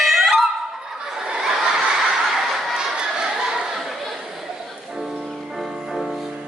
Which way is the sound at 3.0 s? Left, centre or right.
Centre.